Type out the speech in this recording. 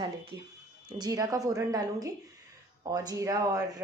मसाले की। जीरा का फोरन डालूंगी और जीरा और।